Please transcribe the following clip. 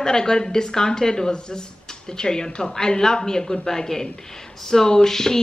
That I got it discounted was just the cherry on top. I love me a good bargain. So she